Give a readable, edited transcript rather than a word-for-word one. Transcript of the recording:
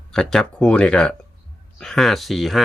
กระจับคู่นี่ก็ 5 4 5